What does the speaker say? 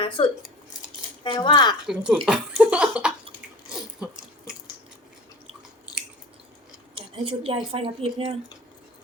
สุด แปลว่า ถึงสุด จัดให้ชุดใหญ่ไฟกระพริบเนี่ย